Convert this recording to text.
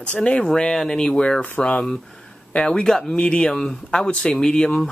And they ran anywhere from, we got medium, I would say medium